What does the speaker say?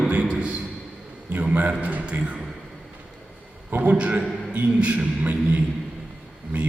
Родитись, ні вмерти тихо. Побудь же іншим мені, мій.